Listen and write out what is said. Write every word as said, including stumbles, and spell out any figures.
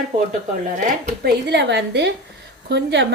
போட்டுக்கொள்ளுறேன். இப்போ இதில் வந்து கொஞ்சம்.